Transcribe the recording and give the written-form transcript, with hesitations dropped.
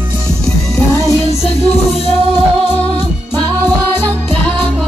Dahil sa dulo, bawal ang.